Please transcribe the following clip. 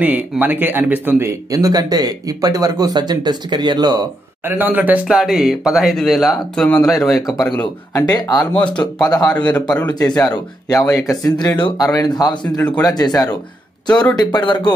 మనకే అనిపిస్తుంది. ఎందుకంటే ఇప్పటి వరకు సచిన్ టెస్ట్ కెరియర్లో 200 టెస్టులు ఆడి 15,921 పరుగులు, అంటే ఆల్మోస్ట్ 16,000 పరుగులు చేశారు. 51 సెంచరీలు, 68 హాఫ్ సెంచరీలు కూడా చేశారు. జో రూట్ ఇప్పటి వరకు